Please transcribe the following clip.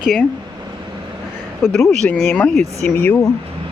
Одружені, мають сім'ю.